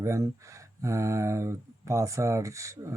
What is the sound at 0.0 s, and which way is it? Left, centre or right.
Speech, right.